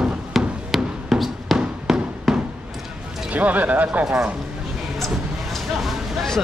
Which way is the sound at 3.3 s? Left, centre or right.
Right.